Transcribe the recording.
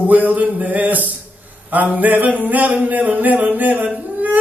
Wilderness. I never, never, never, never, never,